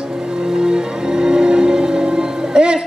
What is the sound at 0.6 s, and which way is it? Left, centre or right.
Music, centre.